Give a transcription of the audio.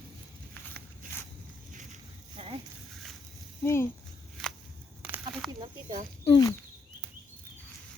ไหน นี่ เอาไปจิ้มน้ำพริกเหรอ อืม